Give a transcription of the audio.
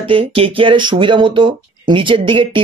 KKR এর সুবিধা মতো নিচের দিকে।